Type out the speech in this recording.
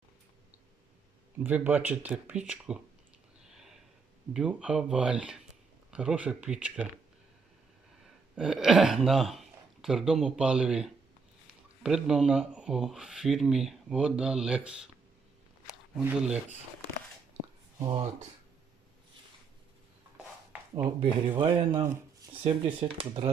Ви бачите пічку Дюаваль. Хороша пічка на твердому паливі. Придбана у фірмі Водалекс. Водалекс. От. Обігріває нам 70 квадратних.